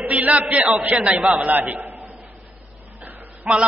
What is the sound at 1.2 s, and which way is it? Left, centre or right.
Speech, centre.